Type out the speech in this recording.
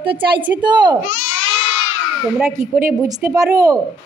চাইছে তো? তোমরা কি করে বুঝতে পারো?